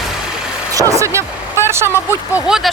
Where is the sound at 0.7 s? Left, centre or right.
Right.